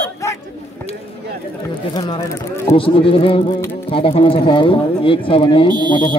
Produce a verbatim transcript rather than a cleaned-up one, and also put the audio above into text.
कुसुमेतर्फ खाता खोल्न सफल एक छ भने।